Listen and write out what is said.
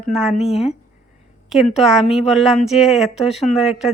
না নিয়ে। কিন্তু আমি বললাম যে এত সুন্দর একটা।